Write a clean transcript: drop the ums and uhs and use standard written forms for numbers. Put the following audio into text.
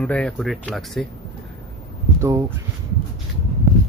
Accurate লাগছে। তো।